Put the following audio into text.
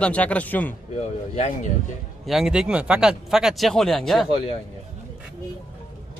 Odam chaqirish uchunmi? Yo'q, yangi aka. Yangidekmi? Faqat чехол yangi, a? Чехол yangi.